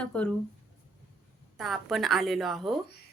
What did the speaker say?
करू. आता आपण आलेलो आहो.